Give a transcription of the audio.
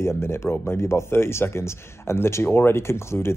A minute, bro, maybe about 30 seconds, and literally already concluded.